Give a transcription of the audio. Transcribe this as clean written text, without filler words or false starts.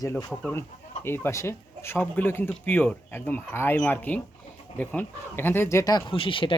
যে লক্ষ্য করুন এই পাশে সবগুলো কিন্তু পিওর, একদম হাই মার্কিং। দেখুন এখান থেকে যেটা খুশি সেটা।